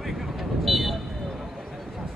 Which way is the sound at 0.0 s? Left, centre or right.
Centre.